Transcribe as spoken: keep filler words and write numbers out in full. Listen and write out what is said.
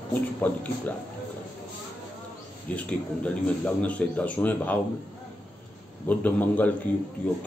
उच्च पद की प्राप्ति करते हैं। जिसकी कुंडली में लग्न से दसवें भाव में बुध मंगल की युक्तियों।